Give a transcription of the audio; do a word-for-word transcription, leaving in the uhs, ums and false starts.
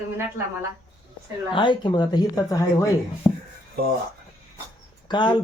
तुम्ही नटला मला सगळा. आहे की मग आता हिताचं आहे होय. हो. काल.